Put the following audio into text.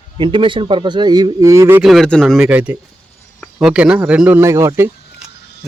Intimation పర్పస్గా ఈ vehicle పెడుతున్నాను మీకైతే, ఓకేనా? రెండు ఉన్నాయి కాబట్టి.